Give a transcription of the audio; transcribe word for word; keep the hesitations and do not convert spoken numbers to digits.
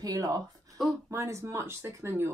Peel off. Oh, mine is much thicker than yours.